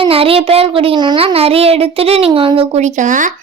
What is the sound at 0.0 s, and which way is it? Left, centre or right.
A child's voice, right.